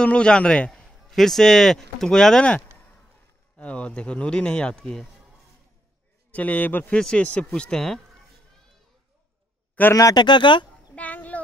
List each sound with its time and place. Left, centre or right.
0.0 s a man's voice: centre
6.3 s a man's voice: left
7.0 s speech: centre
9.8 s a man's voice: left
10.1 s speech: left
11.0 s a sound: left